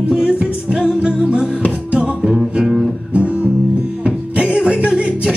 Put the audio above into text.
Изысканном авто. Ты выглядишь.